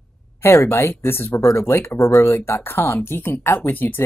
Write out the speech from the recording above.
Hey everybody, this is Roberto Blake of robertoblake.com, geeking out with you today.